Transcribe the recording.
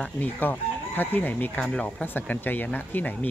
นี่ก็ถ้าที่ไหนมีการหล่อพระสังกัจจายนะที่ไหนมี